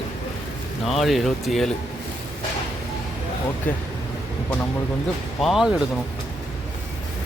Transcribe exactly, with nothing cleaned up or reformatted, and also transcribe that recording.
நாலு எழுபத்தி ஏழு. ஓகே, இப்போ நம்மளுக்கு வந்து பால் எடுக்கணும்.